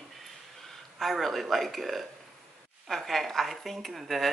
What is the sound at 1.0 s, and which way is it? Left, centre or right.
A woman's voice, centre.